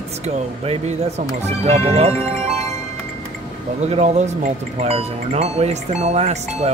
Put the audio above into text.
Let's go, baby. That's almost a double up. But look at all those multipliers, and we're not wasting the last 12.